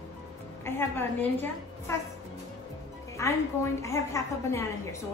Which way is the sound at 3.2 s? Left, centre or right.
Centre.